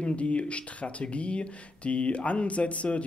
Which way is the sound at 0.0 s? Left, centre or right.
Left.